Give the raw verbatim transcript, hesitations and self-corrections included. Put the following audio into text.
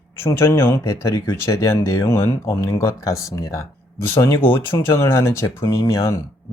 충전용 배터리 교체에 대한 내용은 없는 것 같습니다. 무선이고 충전을 하는 제품이면.